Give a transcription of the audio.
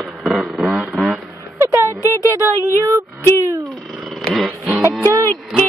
But I did it on YouTube. I did.